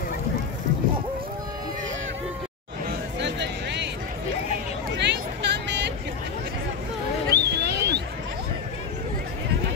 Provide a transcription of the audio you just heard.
There's a train. Train's coming.